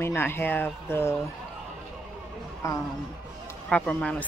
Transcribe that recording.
May not have the proper amount of